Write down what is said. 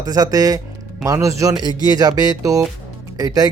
সাথে সাথে মানুষজন এগিয়ে যাবে। তো এটাই।